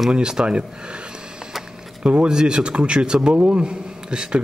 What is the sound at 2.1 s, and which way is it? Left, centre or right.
A man's voice, right.